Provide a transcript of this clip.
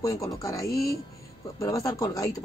Pueden colocar ahí, pero va a estar colgadito.